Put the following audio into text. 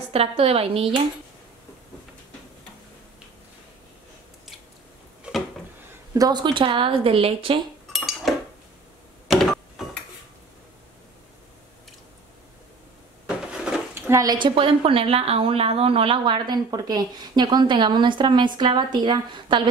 Extracto de vainilla, 2 cucharadas de leche, La leche pueden ponerla a un lado, no la guarden porque ya cuando tengamos nuestra mezcla batida tal vez